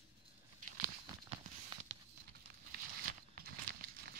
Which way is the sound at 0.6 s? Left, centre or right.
Right.